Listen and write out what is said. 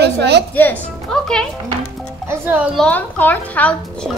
Is it? This. Okay. It's a long part how to.